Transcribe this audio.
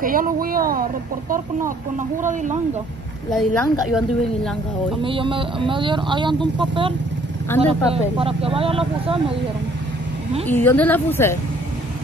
Que ya lo voy a reportar con la jura de Ilanga. La de Ilanga, yo anduve en Ilanga hoy. A mí me dieron, ahí anda un papel. Anda el papel. Para que vaya a la FUSE, me dijeron. ¿Y dónde la FUSE?